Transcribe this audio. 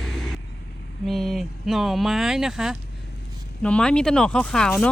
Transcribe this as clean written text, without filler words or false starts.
มีหน่อไม้นะคะ หน่อไม้มีแต่หน่อขาวๆเนาะ